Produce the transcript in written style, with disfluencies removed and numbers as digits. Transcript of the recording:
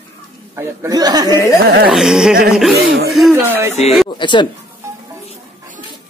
Si action.